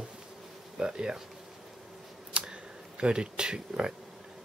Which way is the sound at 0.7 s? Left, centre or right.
Centre.